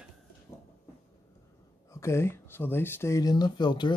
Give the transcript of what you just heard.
Okay, so they stayed in the filter.